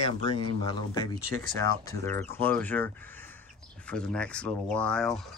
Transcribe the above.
I'm bringing my little baby chicks out to their enclosure for the next little while.